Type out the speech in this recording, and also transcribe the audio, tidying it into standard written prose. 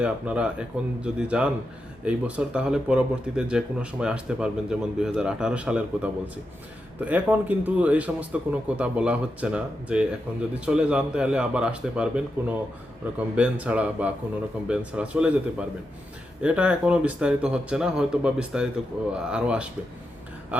আপনারা এখন যদি যান এই বছর, তাহলে পরবর্তীতে যে কোনো সময় আসতে পারবেন, যেমন 2018 সালের কথা বলছি। তো এখন কিন্তু এই সমস্ত কোনো কথা বলা হচ্ছে না যে এখন যদি চলে যান তাহলে আবার আসতে পারবেন, কোনো রকম ব্যান ছাড়া বা কোনো রকম ব্যান ছাড়া চলে যেতে পারবেন। এটা এখনো বিস্তারিত হচ্ছে না, হয়তো বা বিস্তারিত আরও আসবে।